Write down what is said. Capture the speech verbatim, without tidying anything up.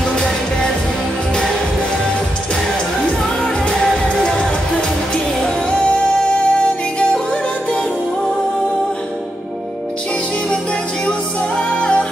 진심은 다 지웠어.